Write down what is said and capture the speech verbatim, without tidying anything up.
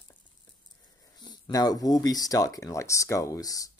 Now it will be stuck in like skulls.